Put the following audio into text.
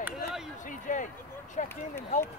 CJ, check in and help.